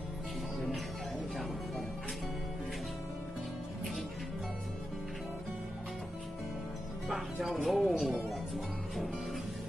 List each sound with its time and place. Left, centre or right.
7.4 s speech: centre